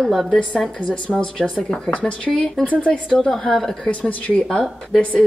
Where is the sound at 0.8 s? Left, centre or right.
Left.